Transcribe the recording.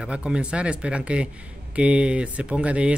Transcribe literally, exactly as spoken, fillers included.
Va a comenzar, esperan que, que se ponga de